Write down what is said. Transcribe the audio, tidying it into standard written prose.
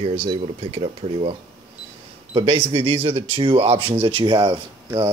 Here is able to pick it up pretty well. But basically, these are the two options that you have.